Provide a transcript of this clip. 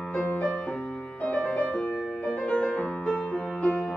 (no speech)